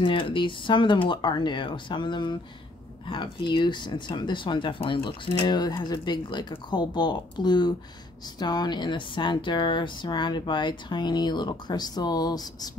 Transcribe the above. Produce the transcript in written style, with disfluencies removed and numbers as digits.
New. These, some of them are new. Some of them have use, and some, this one definitely looks new. It has a big, like a cobalt blue stone in the center, surrounded by tiny little crystals.